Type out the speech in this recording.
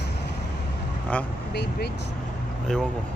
Ha? Bay Bridge. Ewan ko.